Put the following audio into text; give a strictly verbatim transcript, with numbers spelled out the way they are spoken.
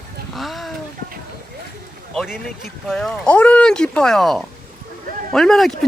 아, 어린이 깊어요. 어른은 깊어요. 얼마나 깊은.